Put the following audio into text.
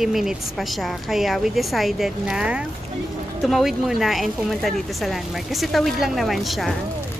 Minutes pa siya. Kaya we decided na tumawid muna and pumunta dito sa Landmark. Kasi tawid lang naman siya.